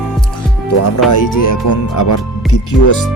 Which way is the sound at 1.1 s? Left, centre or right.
Left.